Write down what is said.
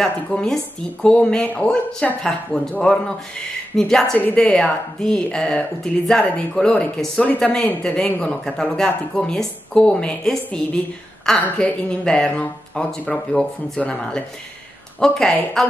Come estivi, come, oh, buongiorno, mi piace l'idea di utilizzare dei colori che solitamente vengono catalogati come estivi anche in inverno. Oggi proprio funziona male. Ok, allora.